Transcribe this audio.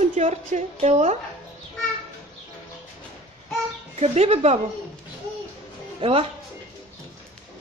Тьорче, ела. Къде бе, бабо? Ела.